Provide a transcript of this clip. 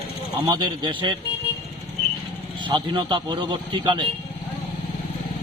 আমাদের দেশের স্বাধীনতা পরবর্তীকালে।